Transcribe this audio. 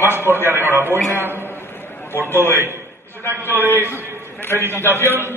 Más cordial enhorabuena por todo ello. Es un acto de felicitación.